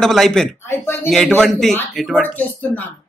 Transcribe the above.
అయిపోయారు. అయిపోయింది. ఎటువంటి చేస్తున్నాను.